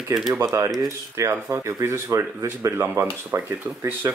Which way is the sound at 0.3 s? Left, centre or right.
Right.